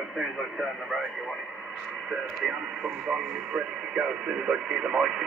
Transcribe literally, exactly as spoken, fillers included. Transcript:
As soon as I turn the radio on, it, uh, the amp comes on and it's ready to go as soon as I key the mic in.